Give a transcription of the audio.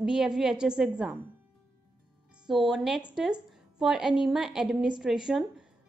BFUHS exam. So next is for enema administration.